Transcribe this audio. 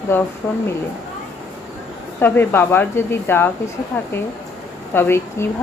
দর্শন মেলে। তবে বাবার যদি ডাক এসে থাকে, তবে কীভাবে?